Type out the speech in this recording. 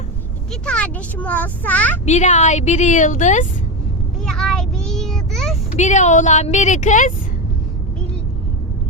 İki kardeşim olsa. Biri ay, biri yıldız. Bir ay bir yıldız. Biri oğlan, biri kız. Bir,